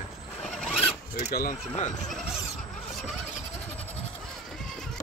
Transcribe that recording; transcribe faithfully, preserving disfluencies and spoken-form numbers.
Hur galant som helst.